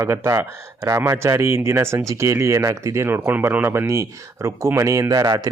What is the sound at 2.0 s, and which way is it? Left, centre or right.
Speech, right.